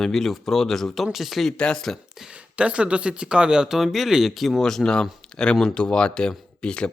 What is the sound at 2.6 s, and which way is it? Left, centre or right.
Speech, right.